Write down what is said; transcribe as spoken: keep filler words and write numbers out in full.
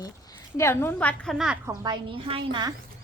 เดี๋ยวนุ่นวัดขนาดของใบนี้ให้นะ